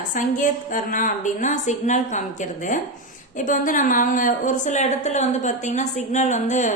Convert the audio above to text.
சங்கேத் கர்னா அப்படின்னா சிக்னல் காமிக்கிறது. இப்போ வந்து நம்ம அவங்க ஒரு சில இடத்துல வந்து பார்த்திங்கன்னா சிக்னல் வந்து